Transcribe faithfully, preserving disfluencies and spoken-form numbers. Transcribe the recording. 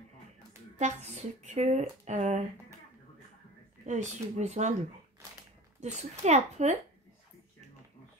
Parce que euh, euh, j'ai eu besoin de, de souffler un peu.